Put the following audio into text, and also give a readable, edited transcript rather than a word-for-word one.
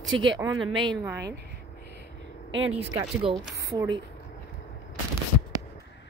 To get on the main line, and he's got to go 40.